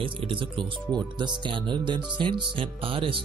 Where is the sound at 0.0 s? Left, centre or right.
Centre.